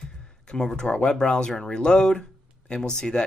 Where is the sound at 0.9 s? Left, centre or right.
Left.